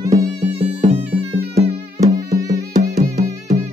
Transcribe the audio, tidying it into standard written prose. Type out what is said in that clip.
(no speech)